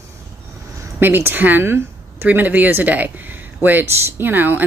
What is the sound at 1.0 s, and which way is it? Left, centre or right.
A woman's voice, right.